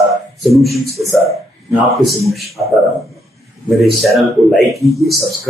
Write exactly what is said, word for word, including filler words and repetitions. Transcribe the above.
Solutions के साथ मैं आपके समक्ष आता रहूंगा। मेरे इस चैनल को लाइक कीजिए, सब्सक्राइब।